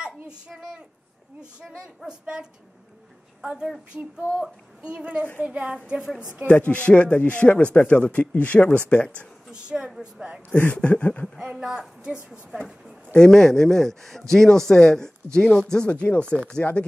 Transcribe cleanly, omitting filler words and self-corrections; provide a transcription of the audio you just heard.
You shouldn't respect other people, even if they have different skin. That you should respect other people. You should respect. You should respect and not disrespect people. Amen. Amen. Gino said, this is what Gino said, because I think